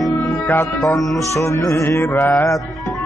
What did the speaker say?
Katon sumirat.